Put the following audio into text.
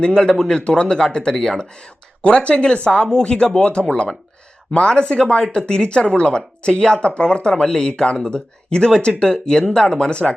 നിങ്ങളുടെ മുന്നിൽ തുറന്നു കാട്ടിത്തരികയാണ്. കുറച്ചെങ്കിലും സാമൂഹിക ബോധമുള്ളവൻ, മാനസികമായിട്ട് തിരിച്ചറിവുള്ളവൻ ചെയ്യാത്ത പ്രവർത്തനമല്ലേ ഈ കാണുന്നത്? ഇത് വച്ചിട്ട് എന്താണ് മനസ്സിലാക്കുന്നത്?